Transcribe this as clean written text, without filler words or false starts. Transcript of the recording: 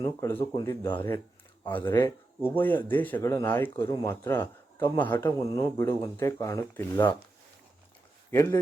ಕಳೆದುಕೊಂಡಿದ್ದಾರೆ. ಆದರೆ ಉಭಯ ದೇಶಗಳ ನಾಯಕರು ಮಾತ್ರ ತಮ್ಮ ಹಠವನ್ನು ಬಿಡುವಂತೆ ಕಾಣುತ್ತಿಲ್ಲ. ಎಲ್ಲಿ.